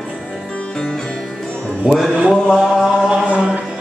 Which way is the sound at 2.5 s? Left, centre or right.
Centre.